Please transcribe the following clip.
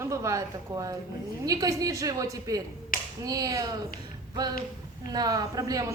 Ну, бывает такое. Не казнить же его теперь. Не на проблему.